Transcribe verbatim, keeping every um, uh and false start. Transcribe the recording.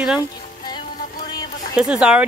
Them? This is already.